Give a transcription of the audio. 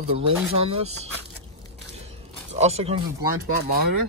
The rims on this. It also comes with blind spot monitor.